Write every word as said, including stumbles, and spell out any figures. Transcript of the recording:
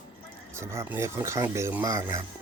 สภาพเนื้อค่อนข้างเดิมมากนะครับ